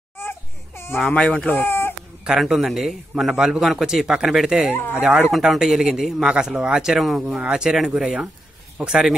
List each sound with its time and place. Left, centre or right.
0.2 s crying: left
1.1 s speech: centre
1.5 s baby cry: left
2.2 s a man's voice: centre
4.7 s speech: left
5.0 s a man's voice: centre
5.3 s a man's voice: centre